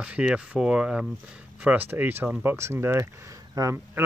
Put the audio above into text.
Here for us to eat on Boxing Day. And